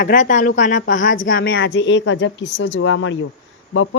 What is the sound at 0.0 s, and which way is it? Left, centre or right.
A woman's voice, left.